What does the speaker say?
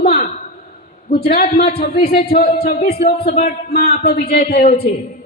ગુજરાતમાં 26એ 26 લોકસભામાં આપણો વિજય થયો છે.